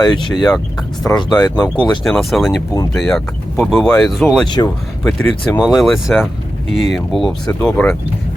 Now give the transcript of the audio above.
Як страждають навколишні населені пункти, як побивають Золочів, петрівці молилися і було все добре.